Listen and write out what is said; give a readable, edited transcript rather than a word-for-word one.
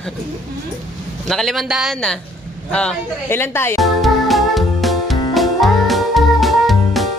Naka-500 na. Oh, ilan tayo?